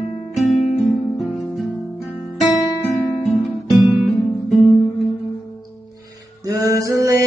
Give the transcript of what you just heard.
There's a